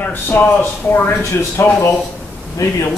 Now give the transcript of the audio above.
Our saw is 4 inches total, maybe a